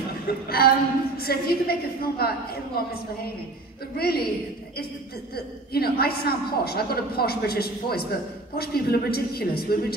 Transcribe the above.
So if you could make a film about everyone misbehaving, but really, you know, I sound posh. I've got a posh British voice, but posh people are ridiculous. We're